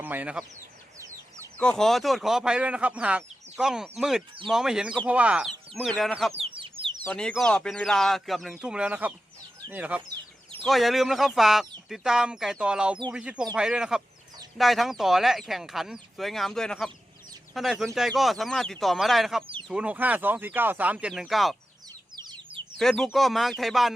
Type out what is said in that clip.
ใหม่นะครับ ก็ขอโทษขออภัยด้วยนะครับ หากกล้องมืดมองไม่เห็นก็เพราะว่ามืดแล้วนะครับ ตอนนี้ก็เป็นเวลาเกือบ1 ทุ่มแล้วนะครับ นี่แหละครับ ก็อย่าลืมนะครับฝากติดตามไก่ต่อเราผู้พิชิตพงไพด้วยนะครับ ได้ทั้งต่อและแข่งขันสวยงามด้วยนะครับ ท่านใดสนใจก็สามารถติดต่อมาได้นะครับ 0652493719 Facebook ก็มาร์คไทยบ้าน